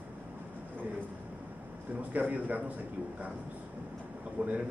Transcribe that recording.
Tenemos que arriesgarnos a equivocarnos, a poner en